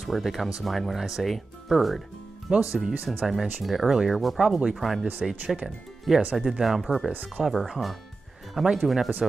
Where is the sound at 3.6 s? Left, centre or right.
Centre.